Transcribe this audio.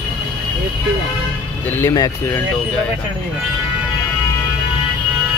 दिल्ली में एक्सीडेंट हो गया है।